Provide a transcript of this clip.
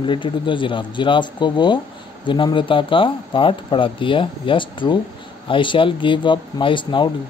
To the giraffe. Giraffe को वो विनम्रता का पाठ पढ़ाती है। Yes, true. I shall give up my snout.